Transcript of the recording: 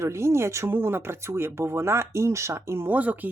Лінія, чому вона працює? Бо вона інша, і мозок її.